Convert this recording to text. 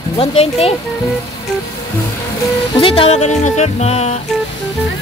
120? Kasi tawag ka na shirt, ma.